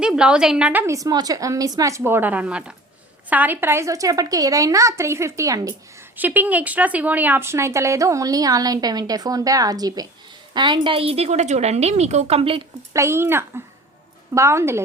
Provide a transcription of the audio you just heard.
Blouse ఏంటంటే miss match border అనమాట. Sorry price వచ్చేటప్పటికి ఏదైనా 350 అండి. Shipping extra, COD option అయితే లేదు, ఓన్లీ ఆన్లైన్ పేమెంటే, ఫోన్పే, ఆర్జీపే. అండ్ ఇది కూడా చూడండి, మీకు కంప్లీట్ ప్లెయిన్ బాగుంది.